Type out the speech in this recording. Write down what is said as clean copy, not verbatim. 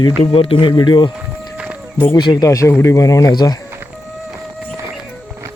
यूट्यूबवर तुम्ही व्हिडिओ बघू शकता अशा हुडी बनवण्याचा.